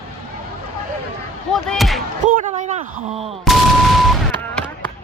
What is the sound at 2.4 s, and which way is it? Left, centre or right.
Speech, centre.